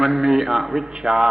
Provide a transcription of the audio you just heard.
มันมีอวิชชา